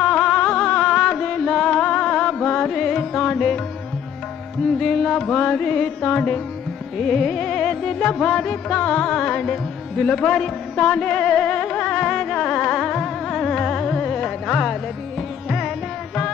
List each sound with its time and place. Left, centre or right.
0.0 s music: left
2.7 s carnatic music: centre
4.7 s music: centre
5.3 s music: left
7.0 s music: centre
8.7 s music: left
9.3 s music: centre